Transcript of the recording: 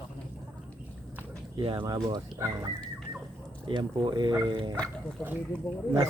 Yeah, mga boss. Yan po eh. Nasa